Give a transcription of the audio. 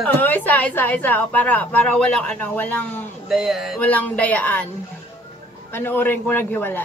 Oh, isa, isa, isa. Oh, para walang ano, walang Dayan. Walang dayaan. Panoorin ko naghiwalay.